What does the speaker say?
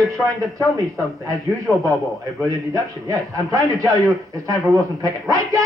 You're trying to tell me something. As usual, Bobo, a brilliant deduction, yes. I'm trying to tell you it's time for Wilson Pickett. Right,